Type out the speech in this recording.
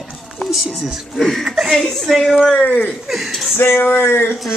These shits is fake. Hey, say a word. Say a word.